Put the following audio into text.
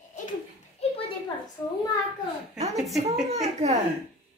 Ik ben even aan het schoonmaken. Aan het schoonmaken.